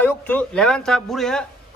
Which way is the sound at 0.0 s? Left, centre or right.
Centre.